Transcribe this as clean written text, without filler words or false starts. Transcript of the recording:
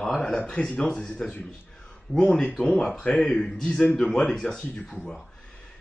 À la présidence des États-Unis. Où en est-on après une dizaine de mois d'exercice du pouvoir?